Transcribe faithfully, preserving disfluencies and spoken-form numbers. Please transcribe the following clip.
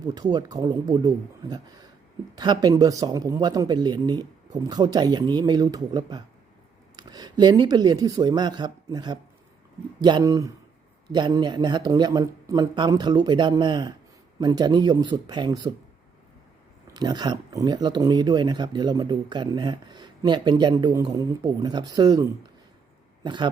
ปู่ทวดของหลวงปู่ดูนะครับ ถ้าเป็นเบอร์สองผมว่าต้องเป็นเหรียญนี้ ผมเข้าใจอย่างนี้ไม่รู้ถูกหรือเปล่า เหรียญนี้เป็นเหรียญที่สวยมากครับนะครับ ยัน ยันเนี่ยนะฮะตรงเนี้ยมันมันปั๊มทะลุไปด้านหน้า มันจะนิยมสุดแพงสุด นะครับ ตรงเนี้ยแล้วตรงนี้ด้วยนะครับ เดี๋ยวเรามาดูกันนะฮะเนี่ยเป็นยันดวงของหลวงปู่นะครับ ซึ่ง นะครับ